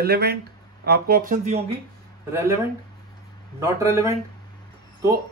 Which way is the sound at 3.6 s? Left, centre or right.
Centre.